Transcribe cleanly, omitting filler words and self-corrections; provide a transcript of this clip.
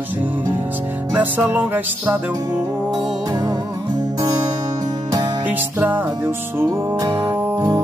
Dias, nessa longa estrada eu vou, estrada eu sou.